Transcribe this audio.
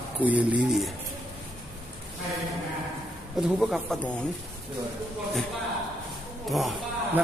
ကိုရင်လေးတွေအဲ့ဟိုဘက်ကပတ်တော်လေတော့။